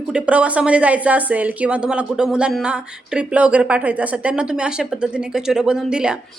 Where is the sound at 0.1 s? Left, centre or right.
Centre.